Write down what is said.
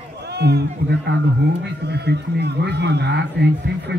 O deputado Rubens foi prefeito comigo 2 mandatos, e a gente sempre foi